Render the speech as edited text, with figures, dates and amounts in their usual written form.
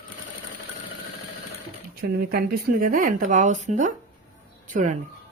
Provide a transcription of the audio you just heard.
చూడండి, మీకు కనిపిస్తుంది కదా ఎంత బాగా వస్తుందో చూడండి.